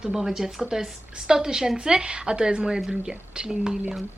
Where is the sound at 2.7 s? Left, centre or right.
Centre.